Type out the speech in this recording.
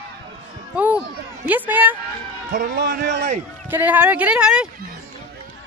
Oh, yes, Mia. Put a line early. Get it, Haru. Get it, Haru.